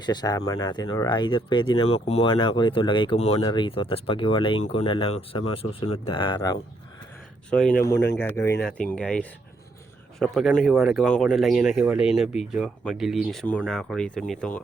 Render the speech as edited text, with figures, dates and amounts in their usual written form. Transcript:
Isasama natin or either pwede naman kumuha na ako rito, lagay ko muna rito, tapos paghiwalayin ko na lang sa mga susunod na araw. So yun na muna ang gagawin natin, guys. So pag ano hiwalay, gawan ko na lang yan ng hiwalay na video. Maglilinis muna ako rito nitong.